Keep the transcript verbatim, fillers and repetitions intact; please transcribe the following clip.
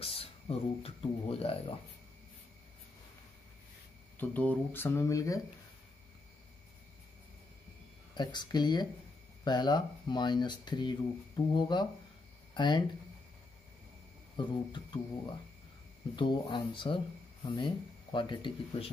Root two हो जाएगा। तो दो रूट्स हमें मिल गए x के लिए, पहला minus three root two होगा and root two होगा। दो आंसर हमें क्वाड्रेटिक इक्वेशन।